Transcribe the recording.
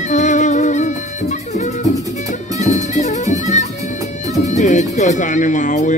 Nika sané mawinan.